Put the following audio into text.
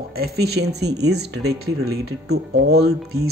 Efficiency is directly related to all these